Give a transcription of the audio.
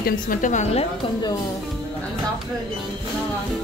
Items மட்டும் வாங்கல, கொஞ்சம் நாங்கள் சாப்பிட வேண்டிய திங்ஸ்லாம் வாங்கணும்.